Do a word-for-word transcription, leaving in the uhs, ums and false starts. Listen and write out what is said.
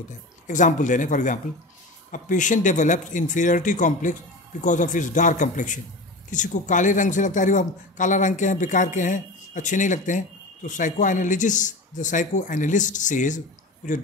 होता है। एग्जाम्पल दे रहे हैं, for example, a patient develops inferiority complex because of his dark complexion. किसी को काले रंग से लगता है, अरे वो काला रंग के हैं, बेकार के हैं, अच्छे नहीं लगते हैं। तो psychoanalyst the psychoanalyst says, जो।